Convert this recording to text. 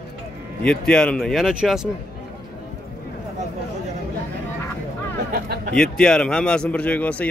7,5 dan. Yana tushasizmi? 7,5 hammasini bir joyga olsa.